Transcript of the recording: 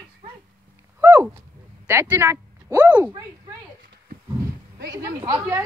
Whoo! That did not. Woo! Wait, it didn't pop yet?